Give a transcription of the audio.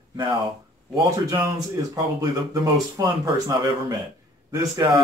Now, Walter Jones is probably the most fun person I've ever met. This guy.